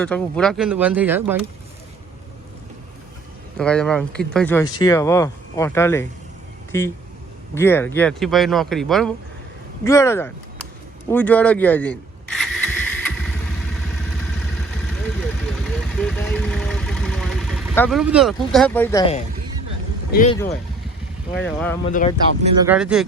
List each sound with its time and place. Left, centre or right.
0.0 s speech: centre
3.6 s speech: centre
11.1 s a sound: centre
16.0 s vehicle: centre
20.1 s speech: left
20.3 s speech: centre
21.8 s speech: left
22.6 s speech: centre